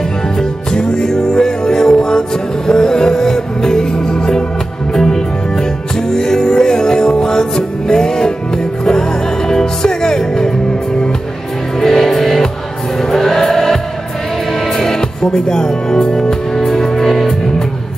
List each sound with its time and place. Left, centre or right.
0.4 s music: centre
9.5 s music: centre
11.8 s music: centre
13.1 s choir: centre
14.8 s music: centre